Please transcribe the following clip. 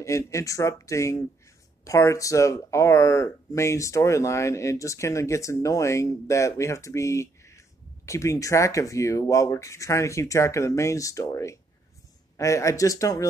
And interrupting parts of our main storyline, and it just kind of gets annoying that we have to be keeping track of you while we're trying to keep track of the main story. I just don't really.